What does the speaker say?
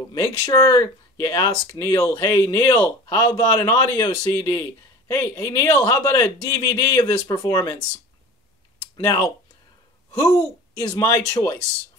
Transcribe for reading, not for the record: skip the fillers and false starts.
Make sure you ask Neil, hey, Neil, how about an audio CD? Hey, Neil, how about a DVD of this performance? Now, who is my choice?